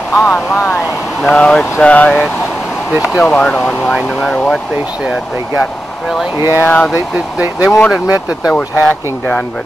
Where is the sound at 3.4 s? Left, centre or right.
Centre.